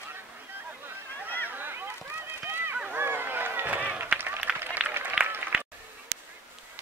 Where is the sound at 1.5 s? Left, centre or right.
Right.